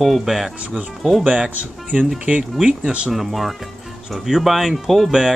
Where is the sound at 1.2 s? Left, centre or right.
Right.